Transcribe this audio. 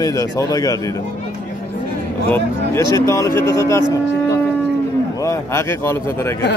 Deydi, savdogar deydi. Xo'p, ya shu yerdan olib shu yerda sotasizmi? Voy, haqiqiy olib sotar ekan.